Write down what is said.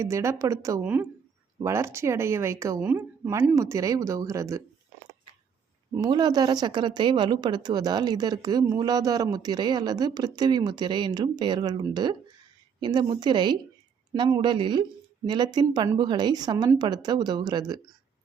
திடப்படுத்தவும் வளர்ச்சியடைய வைக்கவும் மண் முத்திரை உதவுகிறது. மூலாதார சக்கரத்தை வலுப்படுத்துவதால் இதற்கு மூலாதார முத்திரை அல்லது பிருத்திவி முத்திரை என்றும் பெயர்கள் உண்டு. இந்த முத்திரை நம் உடலில் நிலத்தின் பண்புகளை சமன்படுத்த உதவுகிறது.